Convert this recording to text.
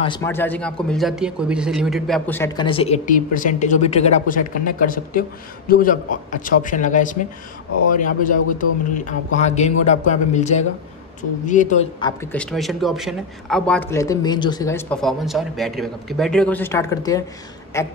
Smart charging आपको मिल जाती है, कोई भी जैसे लिमिटेड पे आपको सेट करने से 80% जो भी ट्रिगर आपको सेट करना है कर सकते हो, जो मुझे अच्छा ऑप्शन लगा है इसमें। और यहाँ पे जाओगे तो आपको हाँ गेमिंग मोड आपको यहाँ पे मिल जाएगा। तो ये तो आपके कस्टमाइजेशन के ऑप्शन है। अब बात कर लेते हैं मेन जो से गाइस परफॉर्मेंस और बैटरी बैकअप की। बैटरी बैकअप से स्टार्ट करते हैं।